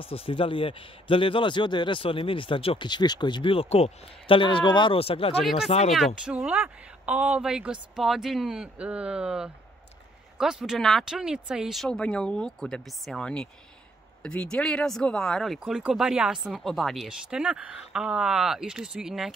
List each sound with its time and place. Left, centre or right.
0.0 s a man's voice: left
5.4 s speech: centre